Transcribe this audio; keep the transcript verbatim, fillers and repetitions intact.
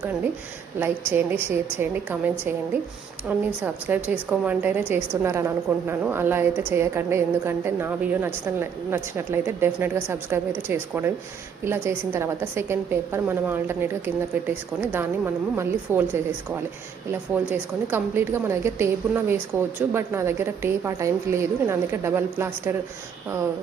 అండి. లైక్ చేయండి, షేర్ చేయండి, కమెంట్ చేయండి. నేను సబ్స్క్రైబ్ చేసుకోమంటేనే చేస్తున్నారని అనుకుంటున్నాను. అలా అయితే చేయకండి, ఎందుకంటే నా వీడియో నచ్చిన నచ్చినట్లయితే డెఫినెట్గా సబ్స్క్రైబ్ అయితే చేసుకోండి. ఇలా చేసిన తర్వాత సెకండ్ పేపర్ మనం ఆల్టర్నేట్గా కింద పెట్టేసుకొని దాన్ని మనము మళ్ళీ ఫోల్డ్ చేసేసుకోవాలి. ఇలా ఫోల్డ్ చేసుకొని కంప్లీట్గా మన దగ్గర టేప్ ఉన్న వేసుకోవచ్చు, బట్ నా దగ్గర టేప్ ఆ టైంకి లేదు. నేను అందుకే డబల్ ప్లాస్టర్.